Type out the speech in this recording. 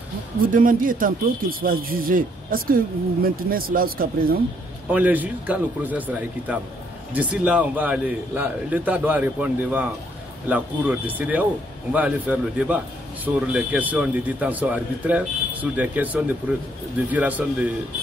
Vous demandiez tantôt qu'ils soient jugés. Est-ce que vous maintenez cela jusqu'à présent? On les juge quand le procès sera équitable. D'ici là, on va aller, l'État doit répondre devant la Cour de CEDEAO. On va aller faire le débat sur les questions de détention arbitraire, sur des questions de violation de